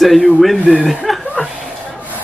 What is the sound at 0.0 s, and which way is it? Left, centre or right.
Speech, centre.